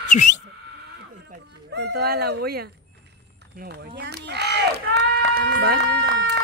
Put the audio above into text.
Con toda la bulla. No voy. ¿Va?